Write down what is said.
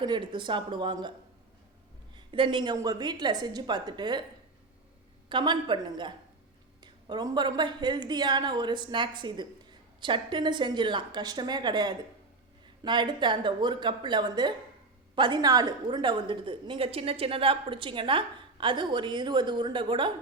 எடுத்து சாப்பிடுவாங்க. இதை நீங்கள் உங்கள் வீட்டில் செஞ்சு பார்த்துட்டு கமெண்ட் பண்ணுங்கள். ரொம்ப ரொம்ப ஹெல்த்தியான ஒரு ஸ்நாக்ஸ் இது. சட்டுன்னு செஞ்சிடலாம், கஷ்டமே கிடையாது. நான் எடுத்த அந்த ஒரு கப்பில் வந்து 14 உருண்டை வந்துடுது. நீங்கள் சின்ன சின்னதாக பிடிச்சிங்கன்னா அது ஒரு 20 உருண்டை கூட.